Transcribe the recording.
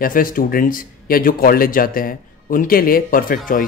या फिर स्टूडेंट्स या जो कॉलेज जाते हैं उनके लिए परफेक्ट चॉइस।